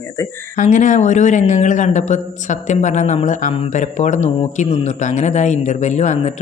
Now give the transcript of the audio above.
അങ്ങനെ ഓരോ രംഗങ്ങൾ കണ്ടപ്പോൾ സത്യം പറഞ്ഞാൽ നമ്മൾ അമ്പരപ്പോടെ നോക്കി നിന്നിട്ടോ. അങ്ങനെ ഇതാ ഇന്റർവെല്ല് വന്നിട്ട്.